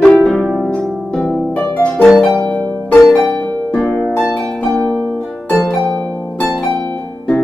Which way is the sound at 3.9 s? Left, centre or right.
Centre.